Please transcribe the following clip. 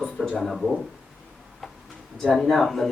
জানাবো, জানি না আপনাদের।